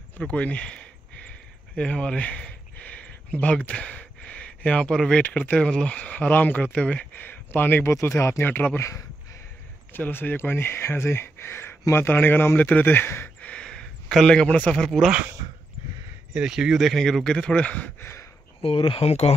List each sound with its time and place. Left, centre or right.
0.2 s a sound: left
5.2 s speech: left
7.2 s speech: left
9.9 s speech: left
13.5 s a sound: centre
14.1 s speech: centre
14.9 s speech: centre
16.3 s speech: centre; by 17.9 s left